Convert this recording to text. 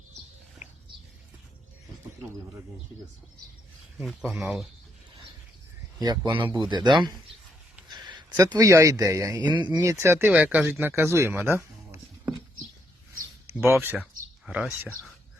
Попробуем ради интереса. Ну, погнали. Як воно буде, да? Це твоя ідея. Ініціатива, як кажуть, наказуема, да? Согласен. Бався, грайся.